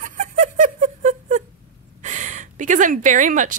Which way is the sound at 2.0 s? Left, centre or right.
Right.